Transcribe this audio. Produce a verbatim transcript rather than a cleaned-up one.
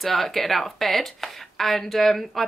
uh, getting out of bed. And um, I